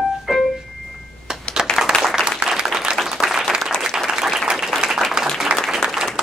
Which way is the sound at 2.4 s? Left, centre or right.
Centre.